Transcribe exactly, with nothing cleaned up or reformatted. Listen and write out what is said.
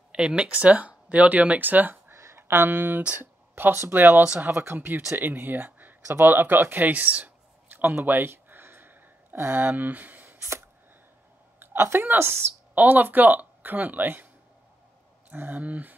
A mixer, the audio mixer, and possibly I'll also have a computer in here, because I've, I've got a case on the way. Um, I think that's all I've got currently. Um,